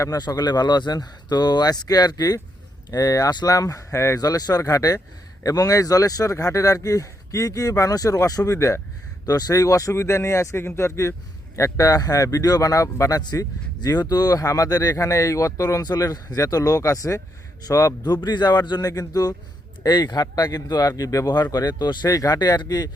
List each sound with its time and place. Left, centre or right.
0.3 s speech: left
4.2 s speech: left
9.2 s speech: left
15.8 s speech: left
19.8 s speech: left
20.2 s speech: left